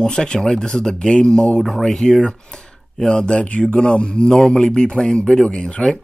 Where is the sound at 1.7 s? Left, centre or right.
Centre.